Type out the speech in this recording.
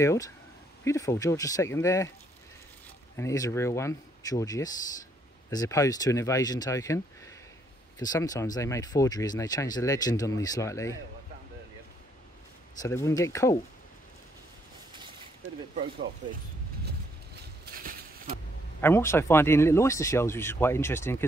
Beautiful, George II there, and it is a real one, Georgius, as opposed to an evasion token, because sometimes they made forgeries and they changed the legend on these slightly so they wouldn't get caught. A bit of it broke off. And we're also finding little oyster shells, which is quite interesting, because